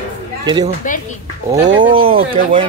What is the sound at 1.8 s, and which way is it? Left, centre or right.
Speech, centre.